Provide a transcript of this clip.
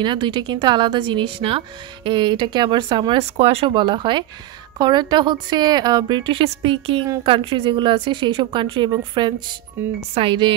না, দুইটা কিন্তু আলাদা জিনিস না। এটাকে আবার সামার স্কোয়াশও বলা হয়। করেটটা হচ্ছে British speaking country যেগুলো আছে সেই সব কান্ট্রি এবং ফ্রেঞ্চ সাইডে।